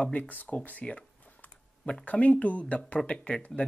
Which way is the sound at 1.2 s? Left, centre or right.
Left.